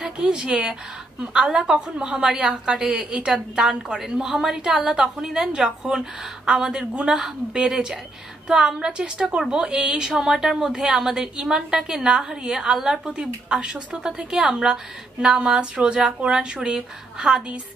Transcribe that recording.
থাকি যে আল্লাহ কখন মহামারী আকারে এটা দান করেন। মহামারীটা আল্লাহ তখনই দেন যখন আমাদের গুনাহ বেড়ে যায়। তো আমরা চেষ্টা করব এই সময়টার মধ্যে আমাদের ইমানটাকে না হারিয়ে আল্লাহর প্রতি আশ্বস্ততা থেকে আমরা নামাজ, রোজা, কোরআন শরীফ, হাদিস।